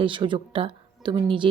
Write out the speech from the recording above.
এই সুযোগটা তুমি নিজেই।